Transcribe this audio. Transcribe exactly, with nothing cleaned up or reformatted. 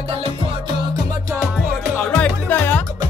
All right there.